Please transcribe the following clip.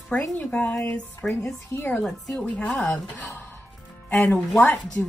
Spring, you guys. Spring is here. Let's see what we have. And what do